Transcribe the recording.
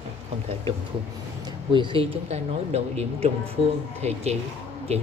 Không thể trùng phương. Vì khi chúng ta nói độ điểm trùng phương thì chỉ